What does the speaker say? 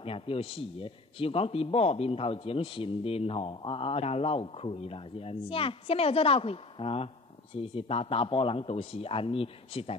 定著死的，是讲伫某面头前承认吼，啊，漏气啦，是按呢。啥？啥物叫做漏气？啊，是查埔人都是按呢，实在。